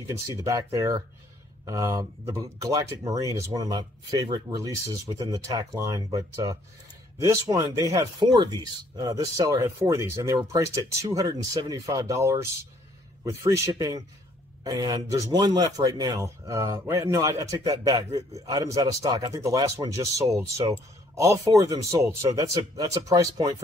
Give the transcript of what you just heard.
You can see the back there. The Galactic Marine is one of my favorite releases within the Tackk line, but this one, they had four of these. This seller had four of these, and they were priced at $275 with free shipping. And there's one left right now. Wait, no, I take that back. Item's out of stock. I think the last one just sold. So all four of them sold. So that's a price point for